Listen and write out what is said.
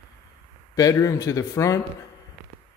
Bedroom to the front.